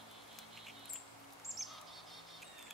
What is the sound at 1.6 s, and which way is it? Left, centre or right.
Bird vocalization, centre.